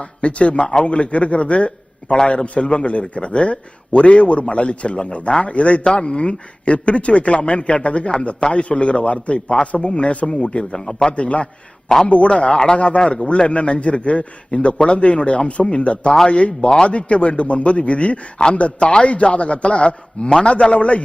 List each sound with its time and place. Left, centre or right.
0.0 s a man's voice: left
2.0 s a man's voice: centre
2.3 s a man's voice: left; by 11.1 s centre
11.1 s a man's voice: left